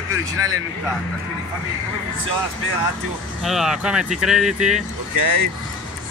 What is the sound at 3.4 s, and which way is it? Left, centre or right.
Speech, centre.